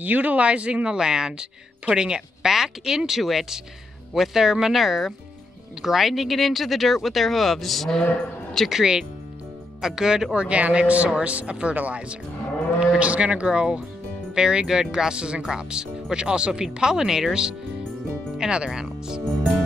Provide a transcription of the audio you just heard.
Utilizing the land, putting it back into it with their manure, grinding it into the dirt with their hooves to create a good organic source of fertilizer, which is going to grow very good grasses and crops, which also feed pollinators and other animals.